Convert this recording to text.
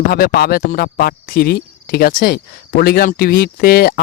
ভাবে পাবে তোমরা পার্ট 3, ঠিক আছে? পল্লীগ্রাম টিভিতে।